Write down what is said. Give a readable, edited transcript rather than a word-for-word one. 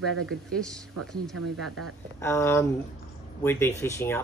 Weather good fish. What can you tell me about that? We'd been fishing up.